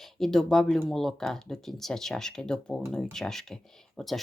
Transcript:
І добавлю молока до кінця чашки, до повної чашки. Оце.